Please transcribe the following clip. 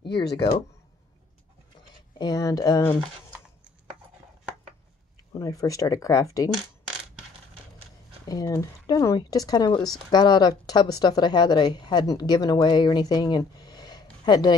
Years ago. And when I first started crafting, and I don't know, just kind of got out a tub of stuff that I had that I hadn't given away or anything and hadn't done.